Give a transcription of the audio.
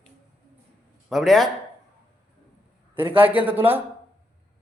बाबड्या, त्यांनी काय केलं तुला?